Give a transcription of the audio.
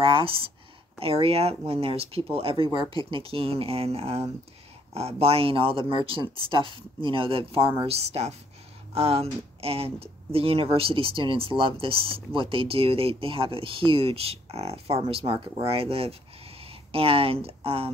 Grass area when there's people everywhere picnicking and buying all the merchant stuff, you know, the farmers' stuff. And the university students love this, what they do. They have a huge farmers market where I live. And